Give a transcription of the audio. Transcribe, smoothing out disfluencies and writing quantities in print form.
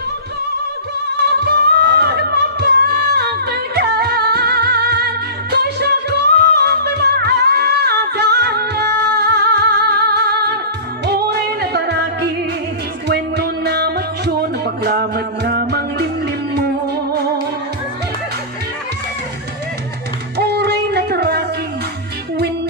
Uray nataraki, wenno namacho, napaklamat nga manglimlimmo. Uray nataraki, wenno